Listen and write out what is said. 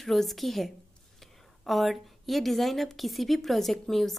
रोज़ की है और ये डिज़ाइन आप किसी भी प्रोजेक्ट में यूज़।